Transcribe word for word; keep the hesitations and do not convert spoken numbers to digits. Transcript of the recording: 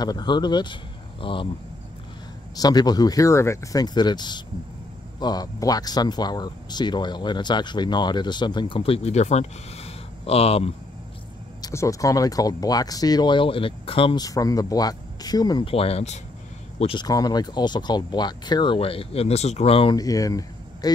Haven't heard of it. Um, some people who hear of it think that it's uh, black sunflower seed oil, and it's actually not. It is something completely different. Um, so it's commonly called black seed oil, and it comes from the black cumin plant, which is commonly also called black caraway. And this is grown in